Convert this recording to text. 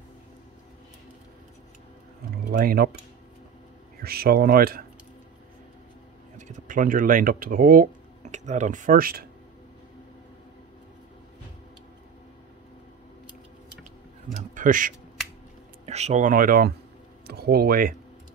And line up your solenoid. You have to get the plunger lined up to the hole. Get that on first. And then push your solenoid on the whole way.